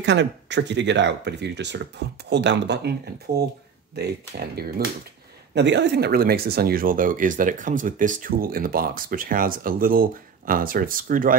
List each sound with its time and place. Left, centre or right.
0.0 s speech: right